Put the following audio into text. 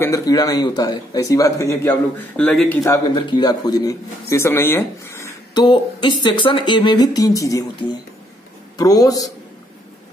के अंदर कीड़ा नहीं होता है, ऐसी बात नहीं है कि आप लोग लगे किताब के अंदर कीड़ा खोजने, ये सब नहीं है। तो इस सेक्शन ए में भी तीन चीजें होती हैं, प्रोज,